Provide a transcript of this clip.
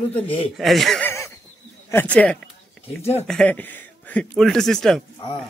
तो ले। अच्छा। ठीक छ। उल्टो सिस्टम। हाँ।